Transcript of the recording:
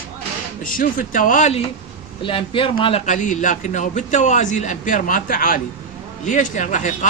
تشوف التوالي الامبير ماله قليل، لكنه بالتوازي الامبير مالته عالي. ليش؟ لأن راح.